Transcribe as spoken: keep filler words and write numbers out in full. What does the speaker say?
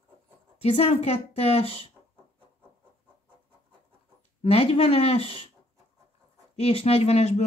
tizenkettes, negyvenes, és negyvenesből.